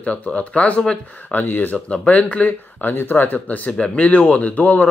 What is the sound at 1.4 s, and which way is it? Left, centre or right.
Speech, left.